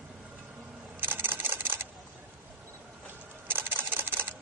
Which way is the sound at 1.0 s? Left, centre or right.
Right.